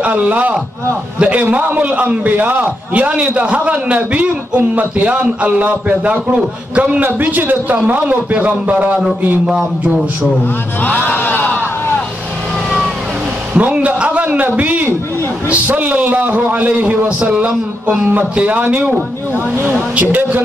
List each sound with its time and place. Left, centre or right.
0.0 s a man's voice: right
10.8 s speech: left
13.5 s a sound: right
15.5 s a man's voice: right
18.6 s a man's voice: right
20.0 s a man's voice: right